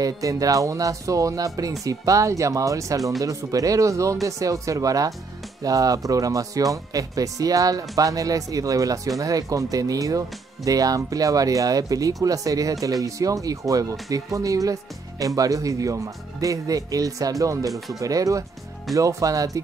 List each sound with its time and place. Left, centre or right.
0.0 s speech: right
17.6 s speech: centre
17.9 s speech: right